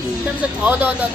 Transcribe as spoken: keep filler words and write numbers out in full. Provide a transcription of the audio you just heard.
그러면서 더 더 더.